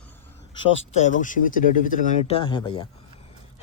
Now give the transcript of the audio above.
সস্তা এবং সীমিত রেটের ভিতরে গাড়িটা। হ্যাঁ ভাইয়া।